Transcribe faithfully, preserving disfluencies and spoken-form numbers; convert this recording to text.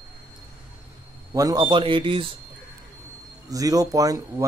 one upon eight is zero point one.